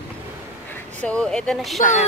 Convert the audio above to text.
So, ito na siya.